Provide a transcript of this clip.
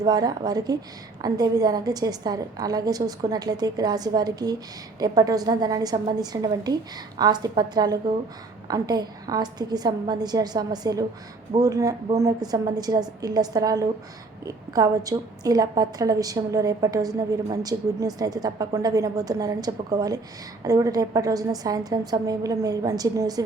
ద్వారా వారికి అందే విధానంగా చేస్తారు. అలాగే చూసుకున్నట్లయితే రాశి వారికి రేపటి రోజున ధనానికి సంబంధించినటువంటి ఆస్తి పత్రాలకు, అంటే ఆస్తికి సంబంధించిన సమస్యలు, భూమికి సంబంధించిన ఇళ్ల స్థలాలు కావచ్చు. ఇలా పత్రాల విషయంలో రేపటి రోజున వీరు మంచి గుడ్ న్యూస్ని అయితే తప్పకుండా వినబోతున్నారని చెప్పుకోవాలి. అది కూడా రేపటి రోజున సాయంత్రం సమయంలో మీరు మంచి న్యూస్.